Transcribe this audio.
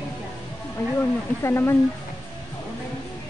Ayun, yung isa naman.